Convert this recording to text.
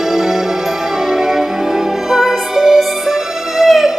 Parsley, sage.